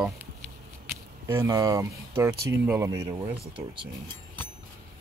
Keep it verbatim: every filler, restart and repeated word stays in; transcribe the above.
In um, thirteen millimeter. Where's the thirteen?